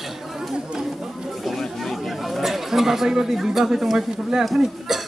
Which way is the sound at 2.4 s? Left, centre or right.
Centre.